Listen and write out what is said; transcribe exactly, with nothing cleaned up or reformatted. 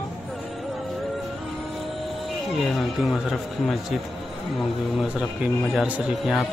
ये मखदूम अशरफ की मस्जिद, मखदूम अशरफ की मज़ार शरीफ यहाँ।